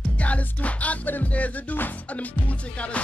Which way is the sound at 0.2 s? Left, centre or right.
Left.